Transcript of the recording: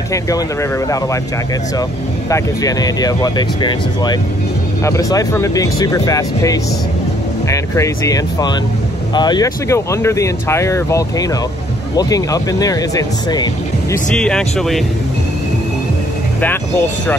Can't go in the river without a life jacket, so that gives you any idea of what the experience is like. But aside from it being super fast-paced and crazy and fun, you actually go under the entire volcano. Looking up in there is insane. You see actually that whole structure.